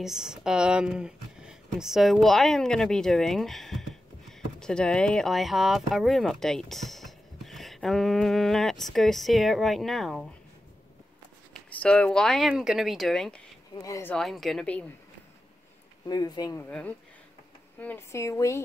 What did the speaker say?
So what I am going to be doing today, I have a room update. And let's go see it right now. So what I am going to be doing is I'm going to be moving room in a few weeks.